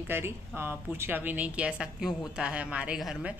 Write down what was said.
करी, पूछा भी नहीं कि ऐसा क्यों होता है हमारे घर में।